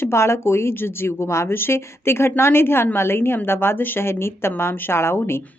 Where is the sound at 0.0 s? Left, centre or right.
Left.